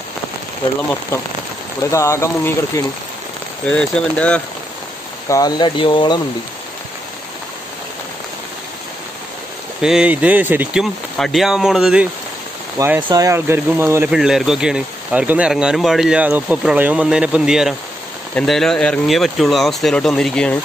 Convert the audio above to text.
വെള്ളം മൊത്തം ഇവിടെ ആകെ മുങ്ങി കിടക്കുകയാണ്. ഏകദേശം എൻ്റെ കാലിൻ്റെ അടിയോളം ഉണ്ട്. ഇത് ശരിക്കും അടിയാവാൻ പോണത് വയസ്സായ ആൾക്കാർക്കും അതുപോലെ പിള്ളേർക്കൊക്കെയാണ്. അവർക്കൊന്നും ഇറങ്ങാനും പാടില്ല. അതപ്പോ പ്രളയം വന്നതിനിപ്പോൾ എന്ത് ചെയ്യാനാ, എന്തായാലും ഇറങ്ങിയേ പറ്റുള്ളൂ. ആ അവസ്ഥയിലോട്ട് വന്നിരിക്കുകയാണ്.